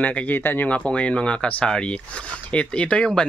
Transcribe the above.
Nakikita nyo nga po ngayon mga kasari. Ito yung